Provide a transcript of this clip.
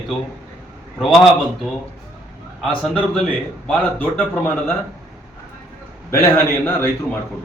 ಪ್ರವಾಹ ಬಂತು. ಆ ಸಂದರ್ಭದಲ್ಲಿ ಬಹಳ ದೊಡ್ಡ ಪ್ರಮಾಣದ ಬೆಳೆ ಹಾನಿಯನ್ನು ರೈತರು ಮಾಡಿಕೊಂಡ್ರು.